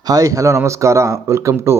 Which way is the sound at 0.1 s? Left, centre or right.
Right.